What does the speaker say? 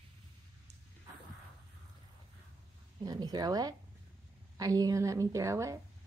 You let me throw it? Are you gonna let me throw it?